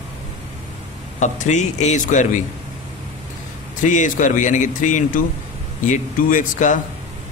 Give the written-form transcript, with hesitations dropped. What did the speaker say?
अब 3a square b, 3a square b यानी कि 3 इंटू ये 2x का।